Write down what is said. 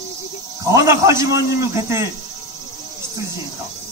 川中島に向けて出陣した。